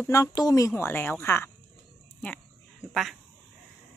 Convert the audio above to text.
นอกตู้มีหัวแล้วค่ะ เนี่ยเห็นปะ